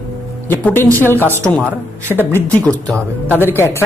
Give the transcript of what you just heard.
যে potential customer সেটা বৃদ্ধি করতে হবে, তাদেরকে।